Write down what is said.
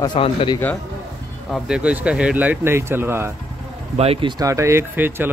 आसान तरीका। आप देखो इसका हेडलाइट नहीं चल रहा है, बाइक स्टार्ट है, एक फेज चल।